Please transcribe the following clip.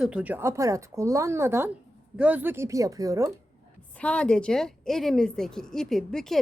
Tutucu aparat kullanmadan gözlük ipi yapıyorum. Sadece elimizdeki ipi bükerek.